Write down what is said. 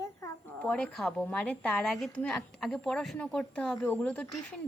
পরে খাবো মানে তার আগে তুমি আগে পড়াশোনা করতে হবে, ওগুলো তো টিফিন।